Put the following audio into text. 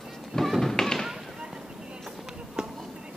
Потеряли более полутора.